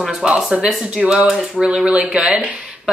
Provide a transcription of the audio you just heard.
One as well. So this duo is really, really good.